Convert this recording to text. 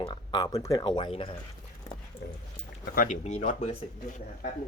เพื่อนๆเอาไว้นะฮะ แล้วก็เดี๋ยวมีน็อตเบอร์10ด้วยนะฮะแป๊บนึง